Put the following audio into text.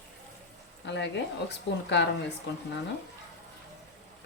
అలాగే ఒక స్పూన్ కారం వేసుకుంటున్నాను.